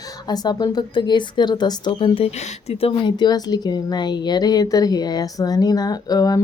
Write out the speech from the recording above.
असं आपण फक्त गेस करत असतो, पण ते तिथं माहिती वाचली की नाही, अरे हे तर हे आहे असं. आणि ना आम्ही.